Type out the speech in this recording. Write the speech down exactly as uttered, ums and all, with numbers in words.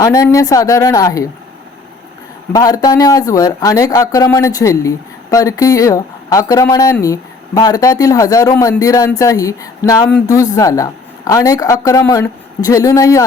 अनन्यसाधारण आहे. भारताने आजवर अनेक आक्रमण झेलली. परकीय आक्रमणांनी भारतातील हजारो मंदिरांचाही नासधूस झाला. अनेक आक्रमण झेलूनही.